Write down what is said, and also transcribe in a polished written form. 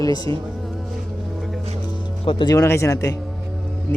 লেছি। কত জীবনে খাইছে নাতে।